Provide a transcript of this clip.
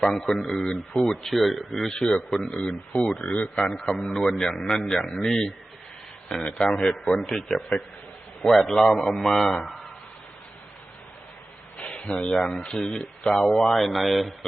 ฟังคนอื่นพูดเชื่อหรือเชื่อคนอื่นพูดหรือการคำนวณอย่างนั้นอย่างนี้ ตามเหตุผลที่จะไป แวดล้อมเอามา อย่างที่กล่าวไว้ใน